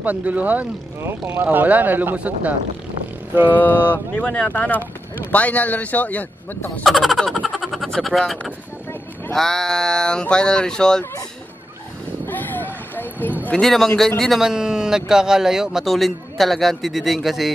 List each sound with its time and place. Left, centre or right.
0.0 s speech: centre
3.5 s speech: left
6.8 s a man's voice: centre
12.3 s a sound: left
13.6 s a man's voice: centre
14.4 s a man's voice: centre